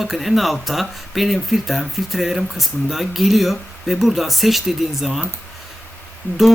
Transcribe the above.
Bakın en alta benim filtrem, filtrelerim kısmında geliyor ve buradan seç dediğin zaman.